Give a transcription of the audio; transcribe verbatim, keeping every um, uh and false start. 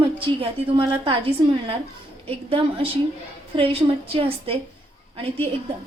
मच्छी घ्या, ती तुम्हाला ताजीच मिळणार. एकदम अशी फ्रेश मच्छी असते आणि ती एकदम.